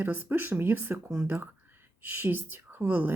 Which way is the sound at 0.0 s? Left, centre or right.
Right.